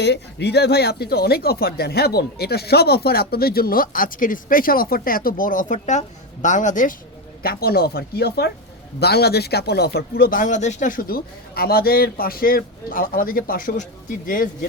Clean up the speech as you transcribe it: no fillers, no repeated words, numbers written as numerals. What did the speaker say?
হৃদয় ভাই আপনি তো অনেক অফার দেন। হ্যাঁ বোন, এটা সব অফার আপনাদের জন্য। আজকের স্পেশাল অফারটা, এত বড় অফারটা, বাংলাদেশ কাঁপানো অফার। কি অফার? বাংলাদেশ কাঁপানো অফার। পুরো বাংলাদেশটা শুধু আমাদের পাশের, আমাদের যে পার্শ্ববর্তী দেশ।